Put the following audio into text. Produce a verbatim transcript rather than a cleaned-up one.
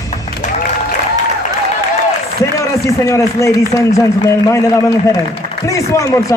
Señoras y señores, ladies and gentlemen, meine Damen und Herren, please one more time.